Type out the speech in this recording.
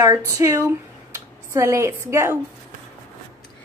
Are two. So let's go.